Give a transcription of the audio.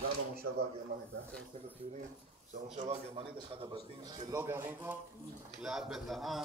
גר במושבה הגרמנית, היה כאן עושים בטיולים של המושבה הגרמנית, אחד הבתים שלא גרים בו, ליד בית העם.